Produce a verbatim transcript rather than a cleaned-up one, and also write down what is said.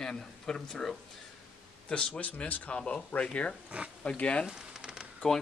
And put them through. The Swiss Miss combo right here, again, going.